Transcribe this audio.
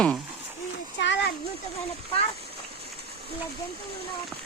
ఇది చాలా అద్భుతమైన పార్క్. ఇలా జంతువులు.